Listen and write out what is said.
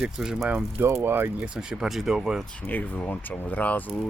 Którzy mają doła i nie chcą się bardziej dołować, niech wyłączą od razu.